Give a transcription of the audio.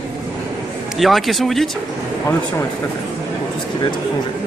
Il y aura un caisson, vous dites? En option, oui, tout à fait. Pour tout ce qui va être plongé.